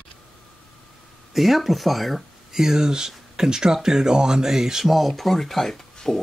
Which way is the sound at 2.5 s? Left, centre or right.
Centre.